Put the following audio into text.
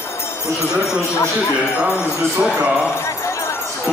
Proszę zerknąć na siebie, tam z wysoka.